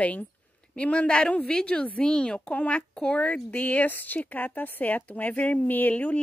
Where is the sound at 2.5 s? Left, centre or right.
Left.